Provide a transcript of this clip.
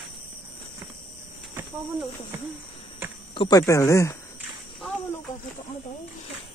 Ko pai pai le.